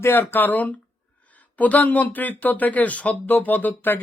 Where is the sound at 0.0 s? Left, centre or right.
Left.